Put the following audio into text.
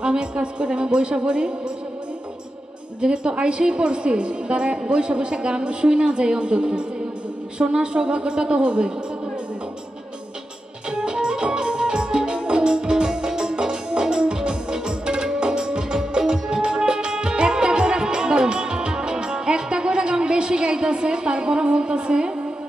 আমি এক কাজ করি, আমি বৈশা পড়ি, যেহেতু আইসেই পড়ছি, দাঁড়ায় বৈশা বসে গান শুই না যাই, অন্তত শোনার সৌভাগ্যটা তো হবে। একটা করে গান বেশি গাইতেছে, তারপরে বলতেছে।